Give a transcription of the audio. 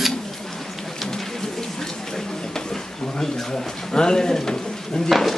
ཨ་ལེ། ཧིན་དི།